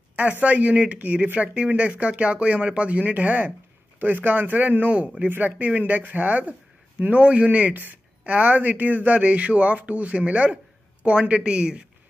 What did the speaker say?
SI unit की। Refractive index का क्या कोई हमारे पास यूनिट है? तो इसका आंसर है no, refractive index has no units as it is the ratio of two similar quantities.